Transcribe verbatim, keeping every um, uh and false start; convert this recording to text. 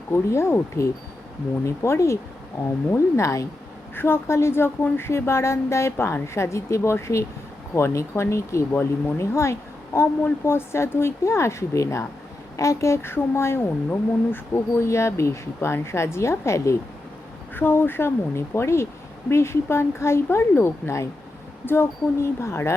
করিয়া ওঠে। মনে পড়ে অমল নাই। সকালে যখন সে বারান্দায় পান সাজিতে বসে, ক্ষণে ক্ষণে কেবলই মনে হয় অমল পশ্চাৎ হইতে আসিবে না। এক এক সময় অন্যমনস্ক হইয়া বেশি পান সাজিয়া ফেলে। সহসা মনে পড়ে বেশি পান খাইবার লোক নাই। যখনই ভাড়া।